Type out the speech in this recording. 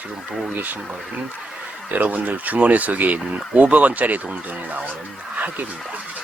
지금 보고 계신 것은 여러분들 주머니 속에 있는 500원짜리 동전에 나오는 학입니다.